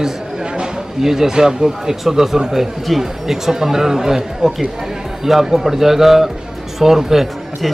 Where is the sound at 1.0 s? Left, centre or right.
Centre.